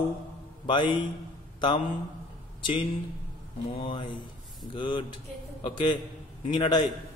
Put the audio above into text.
Bai, tam, chin, moi. Good. Okay, ngin adai.